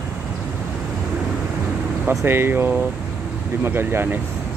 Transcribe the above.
Paseo de Magallanes.